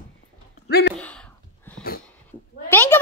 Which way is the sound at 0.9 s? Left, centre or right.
Centre.